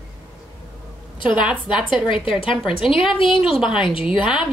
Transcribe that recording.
So that's it right there, Temperance. And you have the angels behind you. You have